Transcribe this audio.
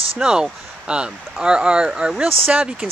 Snow are real savvy.